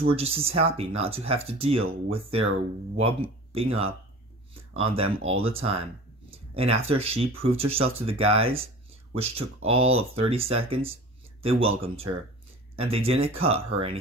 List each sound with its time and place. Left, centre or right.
0.0 s speech: right
5.1 s speech: right